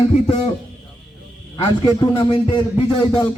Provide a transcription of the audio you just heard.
আজকে টুর্নামেন্টের বিজয়ী দল।